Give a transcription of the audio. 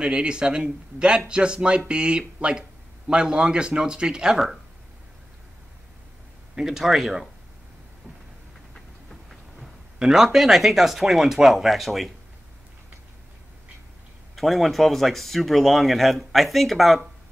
87, that just might be, like, my longest note streak ever. In Guitar Hero. In Rock Band, I think that was 2112, actually. 2112 was, like, super long and had, I think, about